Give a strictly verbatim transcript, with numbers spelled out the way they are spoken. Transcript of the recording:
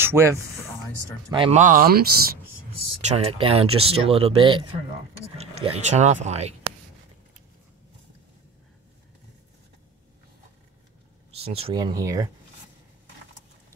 With my mom's. Turn it down just a little bit. Turn it off. Yeah, you turn it off? Alright. Since we're in here.